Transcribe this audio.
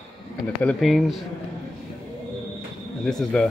In the Philippines. And this is the